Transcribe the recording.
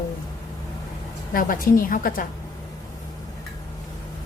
แล้วบัดทีนี้เฮาก็จะ